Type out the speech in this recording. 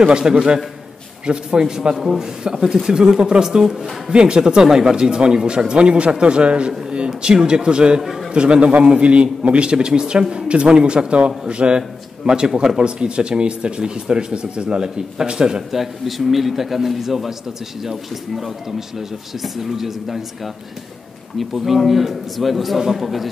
Ukrywasz tego, że w twoim przypadku apetyty były po prostu większe. To co najbardziej dzwoni w uszach? Dzwoni w uszach to, że ci ludzie, którzy będą wam mówili, mogliście być mistrzem? Czy dzwoni w uszach to, że macie Puchar Polski i trzecie miejsce, czyli historyczny sukces dla Lechii? Tak szczerze. Tak, byśmy mieli tak analizować to, co się działo przez ten rok, to myślę, że wszyscy ludzie z Gdańska nie powinni złego słowa powiedzieć.